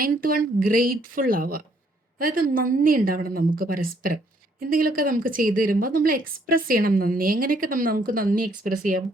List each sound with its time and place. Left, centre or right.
0.0 s a woman's voice: right